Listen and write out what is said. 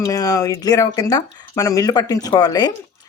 ఇడ్లీ రవ్వ కింద మనం మిల్లు పట్టించుకోవాలి.